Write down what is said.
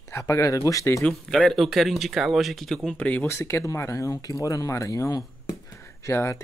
Rapaz, galera, gostei, viu? Galera, eu quero indicar a loja aqui que eu comprei. Você que é do Maranhão, que mora no Maranhão, já